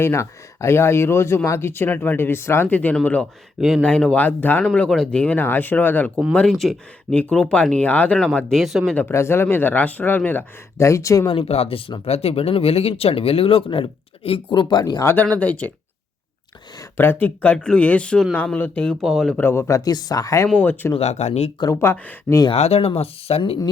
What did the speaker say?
అయినా అయ్యా, ఈరోజు మాకు ఇచ్చినటువంటి విశ్రాంతి దినములో నాయన వాగ్దానంలో కూడా దేవుని ఆశీర్వాదాలు కుమ్మరించి నీ కృప, నీ ఆదరణ మా దేశం మీద, ప్రజల మీద, రాష్ట్రాల మీద దయచేయమని ప్రార్థిస్తున్నాం. ప్రతి బిడ్డను వెలిగించండి, వెలుగులోకి నడిపి ఈ కృప, నీ ఆదరణ దయచేయండి. ప్రతి కట్లు యేసు నామములో తెగిపోవాలి ప్రభు. ప్రతి సహాయము వచ్చును గాక. నీ కృప, నీ ఆదరణ మా.